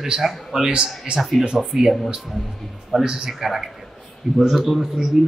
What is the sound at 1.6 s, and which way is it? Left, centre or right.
Speech, centre.